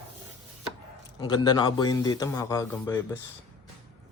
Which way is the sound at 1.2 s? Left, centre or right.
Centre.